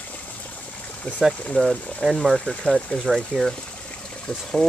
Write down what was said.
The end marker cut is right here. This whole